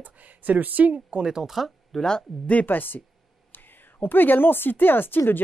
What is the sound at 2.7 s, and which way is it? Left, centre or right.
Speech, left.